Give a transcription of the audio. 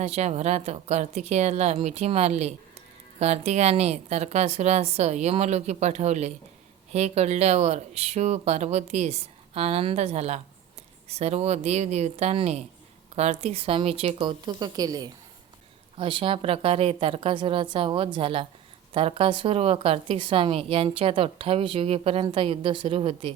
आनंदाच्या भरात कार्तिकेयाला मिठी मारली. कार्तिकेयाने तारकासुरास यमलोकी पाठवले हे कळल्यावर शिव-पार्वतीस आनंद झाला. सर्व देवदेवतांनी कार्तिकस्वामीचे कौतुक केले. अशा प्रकारे तारकासुराचा वध झाला. तारकासुर व कार्तिकस्वामी यांच्यात 28 युगेपर्यंत युद्ध सुरू होते.